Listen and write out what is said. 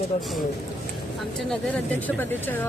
आमच्या नगराध्यक्षपदाच्या.